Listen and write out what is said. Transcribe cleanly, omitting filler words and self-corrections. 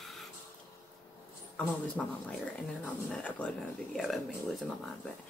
I'm gonna lose my mind later, and then I'm gonna upload another video of me losing my mind, but.